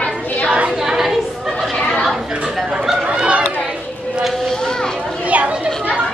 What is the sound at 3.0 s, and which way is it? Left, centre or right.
Chatter, right.